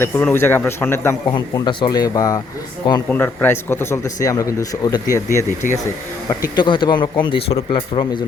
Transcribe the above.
করবেন, ওই জায়গায় আমরা স্বর্ণের দাম কখন কোনটা চলে বা কখন কোনটার প্রাইস কত চলতেছে আমরা কিন্তু ওটা দিয়ে দিয়ে দিই, ঠিক আছে। বা টিকটকে হয়তো আমরা কম দিই, ছোটো প্ল্যাটফর্ম, এই জন্য।